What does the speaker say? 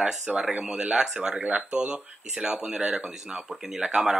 Se va a remodelar, se va a arreglar todo y se le va a poner aire acondicionado porque ni la cámara.